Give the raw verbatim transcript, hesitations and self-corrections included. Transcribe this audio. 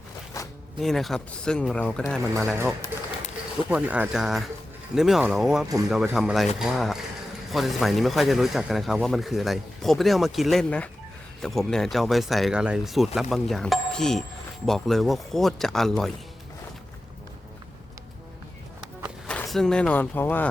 นี่นะครับ ซึ่งเราก็ได้มันมาแล้ว ทุกคนอาจจะนึกไม่ออกหรอกว่าผมจะเอาไปทำอะไร เพราะว่าคนในสมัยนี้ไม่ค่อยจะรู้จักกันนะครับ ว่ามันคืออะไร ผมไม่ได้เอามากินเล่นนะ แต่ผมเนี่ยจะเอาไปใส่อะไรสูตรลับบางอย่างที่บอกเลยว่าโคตรจะอร่อย ซึ่งแน่นอนเพราะว่า